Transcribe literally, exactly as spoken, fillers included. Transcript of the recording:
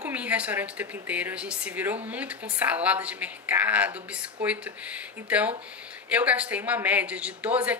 Comi em restaurante o tempo inteiro, a gente se virou muito com salada de mercado, biscoito. Então, eu gastei uma média de doze a